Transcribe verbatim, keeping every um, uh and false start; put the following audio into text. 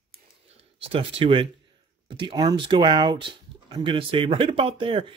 stuff to it. But the arms go out, I'm gonna say right about there.